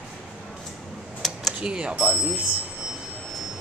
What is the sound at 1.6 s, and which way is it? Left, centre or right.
Speech, centre.